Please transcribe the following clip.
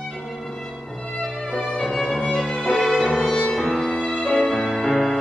(no speech)